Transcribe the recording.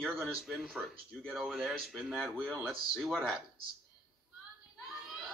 You're going to spin first. You get over there, spin that wheel, and let's see what happens.